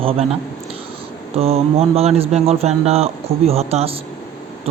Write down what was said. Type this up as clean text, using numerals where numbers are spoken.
হবে না। তো মোহনবাগান ইস্টবেঙ্গল ফ্যানরা খুবই হতাশ। তো।